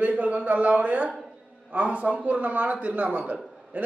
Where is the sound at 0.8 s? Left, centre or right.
Right.